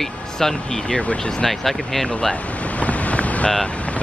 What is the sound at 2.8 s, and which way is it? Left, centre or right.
Boat, left.